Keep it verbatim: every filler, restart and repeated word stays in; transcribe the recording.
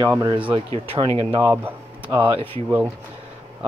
Is like you're turning a knob, uh, if you will.